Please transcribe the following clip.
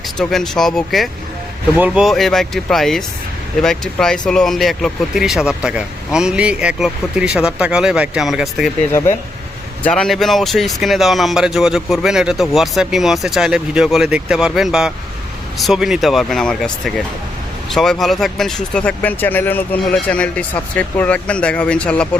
Token সব ওকে। তো বলবো এই বাইকটির প্রাইস হলো অনলি 1,30,000 টাকা। অনলি 1,30,000 টাকা হলে এই বাইকটি আমার কাছ থেকে পেয়ে যাবেন। যারা নেবেন অবশ্যই স্ক্রিনে দেওয়া নাম্বারে যোগাযোগ করবেন। এটা তো হোয়াটসঅ্যাপ, ইমো আছে, চাইলে ভিডিও কলে দেখতে পারবেন বা ছবি নিতে পারবেন আমার কাছ থেকে। সবাই ভালো থাকবেন, সুস্থ থাকবেন। চ্যানেলে নতুন হলে চ্যানেলটি সাবস্ক্রাইব করে রাখবেন। দেখা হবে ইনশাল্লাহ।